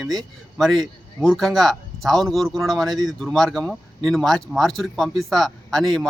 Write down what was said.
మరి మూర్ఖంగా చావును కోరుకునడం అనేది ఇది దుర్మార్గము. నిన్ను మార్చురికి పంపిస్తా అని.